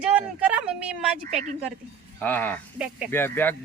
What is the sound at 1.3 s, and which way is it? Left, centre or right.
Speech, right.